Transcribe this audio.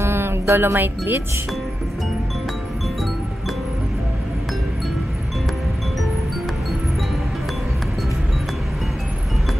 Dolomite Beach.